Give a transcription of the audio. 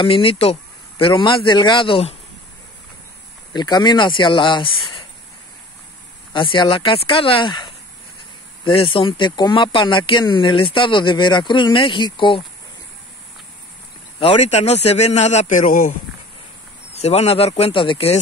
Caminito, pero más delgado. El camino hacia la cascada de Sontecomapan, aquí en el estado de Veracruz, México. Ahorita no se ve nada, pero se van a dar cuenta de que